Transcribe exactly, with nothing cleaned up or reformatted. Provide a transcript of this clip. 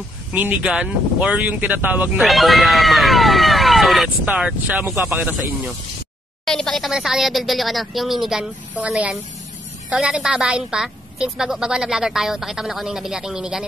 Minigun or yung tinatawag na Boya Mine. So let's start. Siya magpapakita sa inyo. Ngayon, ipakita mo na sa kanila, Duldul, yung ano, yung minigun, kung ano yan. So huwag natin pahabain pa. Since bago, bago na vlogger tayo, pakita mo na kung ano yung nabili nating minigun.